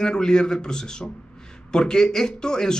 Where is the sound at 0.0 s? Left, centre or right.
Centre.